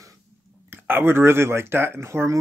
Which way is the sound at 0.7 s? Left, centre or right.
Right.